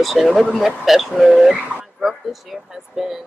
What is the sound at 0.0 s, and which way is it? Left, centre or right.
A woman's voice, centre.